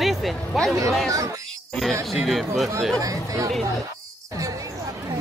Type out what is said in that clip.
Listen, why you laughing? Yeah, she getting fussed at. Listen.